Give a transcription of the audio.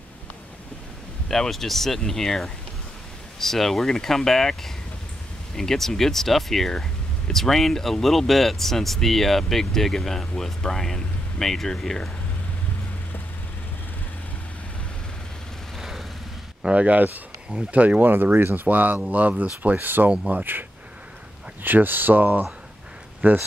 That was just sitting here. So we're gonna come back and get some good stuff here. It's rained a little bit since the big dig event with Brian Major here. All right, guys, let me tell you one of the reasons why I love this place so much. I just saw this.